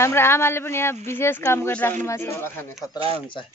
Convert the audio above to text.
हाम्रो आमाले पनि यहाँ विशेष काम गरिराख्नु भएको छ। खाने खतरा हुन्छ।